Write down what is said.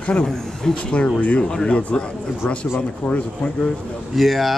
What kind of hoops player were you? Were you aggressive on the court as a point guard? Yeah,